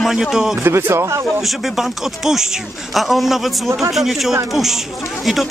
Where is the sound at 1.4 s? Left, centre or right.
Centre.